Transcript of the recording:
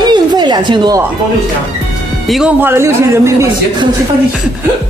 运费2000多，一共6000，一共花了6000人民币。鞋先放进去。